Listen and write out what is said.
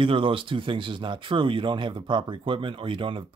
Either of those two things is not true. You don't have the proper equipment or you don't have the